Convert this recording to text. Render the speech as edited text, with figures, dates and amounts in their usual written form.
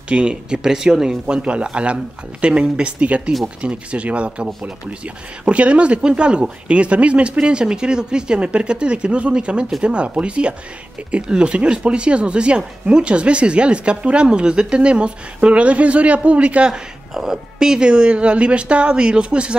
Que presionen en cuanto al tema investigativo que tiene que ser llevado a cabo por la policía. Porque además le cuento algo, en esta misma experiencia, mi querido Cristian, me percaté de que no es únicamente el tema de la policía. Los señores policías nos decían, muchas veces ya les capturamos, les detenemos, pero la Defensoría Pública pide la libertad y los jueces